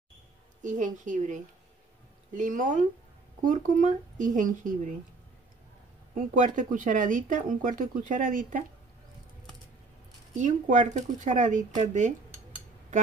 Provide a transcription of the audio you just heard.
Y jengibre. Limón, cúrcuma y jengibre. Un cuarto de cucharadita, un cuarto de cucharadita y un cuarto de cucharadita de.